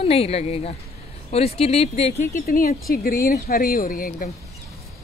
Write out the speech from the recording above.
नहीं लगेगा। और इसकी लीफ देखिए कितनी अच्छी ग्रीन हरी हो रही है एकदम।